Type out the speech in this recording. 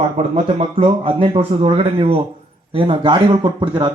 ಆಗ್ಬಾರ್ದು. ಮತ್ತೆ ಮಕ್ಕಳು 18 ವರ್ಷದ ಒಳಗಡೆ ನೀವು ಏನು ಗಾಡಿಗಳು ಕೊಟ್ಬಿಡ್ತೀರಾ.